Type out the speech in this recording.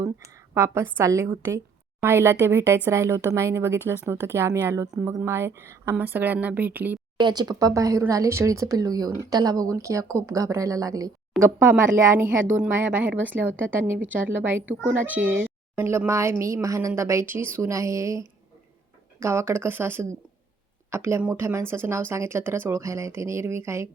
वापस चालले होते. माईला ते भेटायचं राहिलं होतं. माईने बघितलंच नव्हतं की आम्ही आलो. मग माय आम्हा सगळ्यांना भेटली. याचे पप्पा बाहेरून आले शेळीचं पिल्लू घेऊन. त्याला बघून किया खूप घाबरायला लागली. गप्पा मारल्या आणि ह्या दोन माया बाहेर बसल्या होत्या. त्यांनी विचारलं, बाई तू कोणाची आहे? म्हणलं, माय मी महानंदाबाईची सून आहे. गावाकडं कसं असं आपल्या मोठ्या माणसाचं नाव सांगितलं तरच ओळखायला येते. आणि एरवी काही.